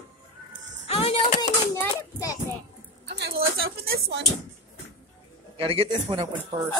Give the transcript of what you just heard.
I want to open another present. Okay, well, let's open this one. Gotta get this one open first.